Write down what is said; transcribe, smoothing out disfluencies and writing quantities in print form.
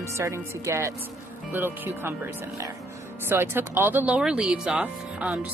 I'm starting to get little cucumbers in there. So I took all the lower leaves off, just